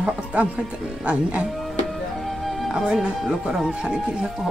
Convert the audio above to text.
Tam khai nainai. Abono lukurok thani kisa.